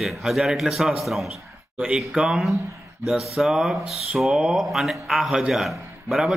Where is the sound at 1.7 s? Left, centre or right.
Centre.